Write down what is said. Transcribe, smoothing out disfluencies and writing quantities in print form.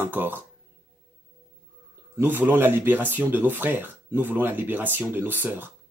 Encore. Nous voulons la libération de nos frères. Nous voulons la libération de nos sœurs.